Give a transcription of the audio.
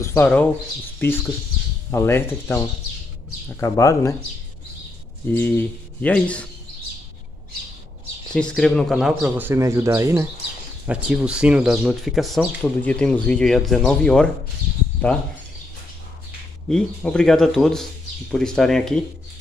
Os farol, os piscas, alerta que tá acabado, né? E é isso. Se inscreva no canal para você me ajudar aí, né? Ativa o sino das notificações. Todo dia temos vídeo aí às 19 horas, tá? E obrigado a todos por estarem aqui.